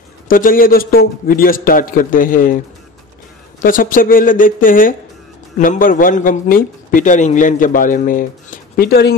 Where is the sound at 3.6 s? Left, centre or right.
Left.